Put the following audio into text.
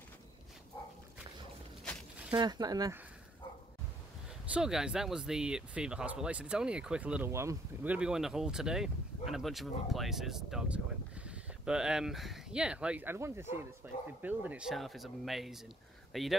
Not in there. So guys, that was the Fever Hospital. Like I said, it's only a quick little one. We're going to be going to Hull today and a bunch of other places. Dogs going. But yeah, like, I wanted to see this place. The building itself is amazing. Like, you don't